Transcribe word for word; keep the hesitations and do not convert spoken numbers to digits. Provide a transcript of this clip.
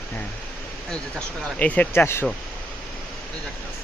হ্যাঁ। এই যে চারশো টাকা। এই সেট চারশো। এই যে একটা আছে।